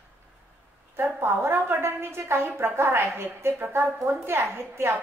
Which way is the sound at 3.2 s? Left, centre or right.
Right.